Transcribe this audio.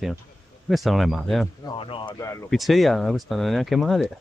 Questa non è male, eh. No, no, è bello. Pizzeria, questa non è neanche male.